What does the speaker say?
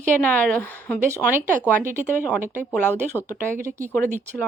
Chicken আর বেশ অনেকটাই কোয়ান্টিটিতে বেশ অনেকটাই পোলাও দিয়ে 70 টাকা করে কী করে দিচ্ছিলো।